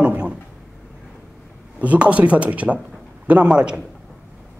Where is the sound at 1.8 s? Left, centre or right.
Right.